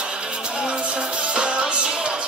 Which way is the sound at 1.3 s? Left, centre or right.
Right.